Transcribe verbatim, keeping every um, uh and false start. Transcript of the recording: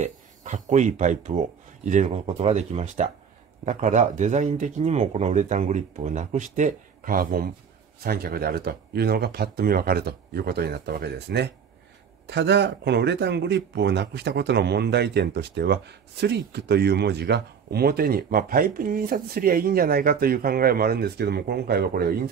かっこいいパイプを入れることができました。だからデザイン的にもこのウレタングリップをなくしてカーボン三脚であるというのがパッと見わかるということになったわけですね。ただ、このウレタングリップをなくしたことの問題点としては、スリックという文字が表に、まあ、パイプに印刷すりゃいいんじゃないかという考えもあるんですけども、今回はこれを印